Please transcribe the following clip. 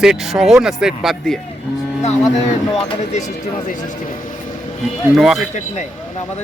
Set সহ না set বাদ দিয়ে? না, আমাদের নোয়াখালীর যে সিস্টেম আছে এই সিস্টেমে। নোয়া সেট নেই, মানে আমাদের।